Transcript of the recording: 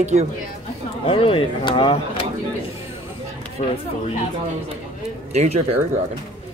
Thank you. I don't really. For 3. Danger Fairy Dragon.